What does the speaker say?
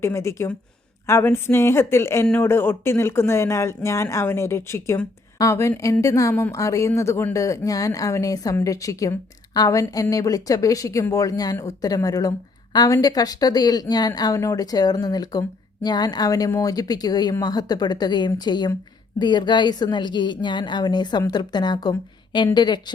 മെതിക്കും. അവൻ സ്നേഹത്തിൽ എന്നോട് ഒട്ടി നിൽക്കുന്നതിനാൽ ഞാൻ അവനെ രക്ഷിക്കും. അവൻ എന്റെ നാമം അറിയുന്നതുകൊണ്ട് ഞാൻ അവനെ സംരക്ഷിക്കും. അവൻ എന്നെ വിളിച്ചപേക്ഷിക്കുമ്പോൾ ഞാൻ ഉത്തരമരുളും. അവന്റെ കഷ്ടതയിൽ ഞാൻ അവനോട് ചേർന്ന് നിൽക്കും. ഞാൻ അവനെ മോചിപ്പിക്കുകയും മഹത്വപ്പെടുത്തുകയും ചെയ്യും. ദീർഘായുസ് നൽകി ഞാൻ അവനെ സംതൃപ്തനാക്കും. എന്റെ രക്ഷ.